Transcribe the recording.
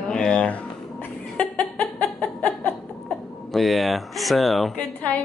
Yeah. Yeah, so. Good timing.